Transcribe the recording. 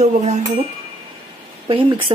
बघणार आहोत. हे मिक्सर.